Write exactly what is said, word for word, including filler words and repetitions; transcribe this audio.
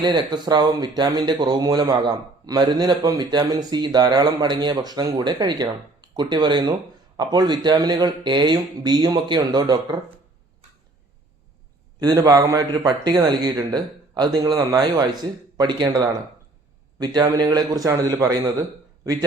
രക്തസ്രാവം വിറ്റാമിൻ്റെ കുറവ് മൂലമാകാം. മരുന്നിനൊപ്പം vitamin C ധാരാളം അടങ്ങിയ ഭക്ഷണം കൂടെ കഴിക്കണം. കുട്ടി പറയുന്നു, അപ്പോൾ വിറ്റാമിനുകൾ എയും ബിയും ഒക്കെ ഉണ്ടോ ഡോക്ടർ? ഇതിന്റെ ഭാഗമായിട്ടൊരു പട്ടിക നൽകിയിട്ടുണ്ട്. അത് നിങ്ങൾ നന്നായി വായിച്ച് പഠിക്കേണ്ടതാണ്. വിറ്റാമിനുകളെ കുറിച്ചാണ് ഇതിൽ പറയുന്നത്. വിറ്റാ.